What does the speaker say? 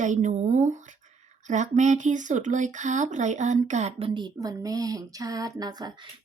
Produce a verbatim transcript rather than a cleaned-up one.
หนู รักแม่ที่สุดเลยครับ ไรอันกาดบัณฑิตวันแม่แห่งชาตินะคะ